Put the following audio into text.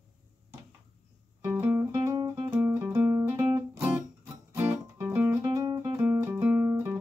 (no speech)